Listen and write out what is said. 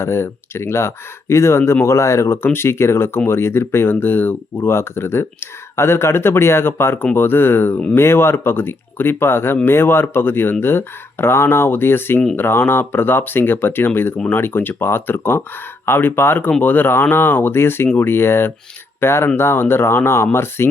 சரிங்களா? இது வந்து முகலாயர்களுக்கும் சீக்கியர்களுக்கும் ஒரு எதிர்ப்பை வந்து உருவாக்குகிறது. அதற்கு அடுத்தபடியாக பார்க்கும்போது மேவார் பகுதி, குறிப்பாக மேவார் பகுதி வந்து ராணா உதயசிங், ராணா பிரதாப் சிங்கை பற்றி நம்ம இதுக்கு முன்னாடி கொஞ்சம் பார்த்துருக்கோம். அப்படி பார்க்கும்போது ராணா உதயசிங்குடைய பேரன் தான் வந்து ராணா அமர் சிங்.